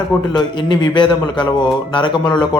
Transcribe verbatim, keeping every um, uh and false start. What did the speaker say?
కోటిలో ఎన్ని విభేదములు కలవో నరకములలో.